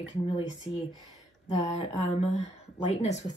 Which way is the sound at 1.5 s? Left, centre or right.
Left.